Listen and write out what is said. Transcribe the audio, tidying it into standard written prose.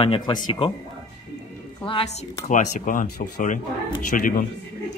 Classico. Classico. Classico, I'm so sorry. Entschuldigung.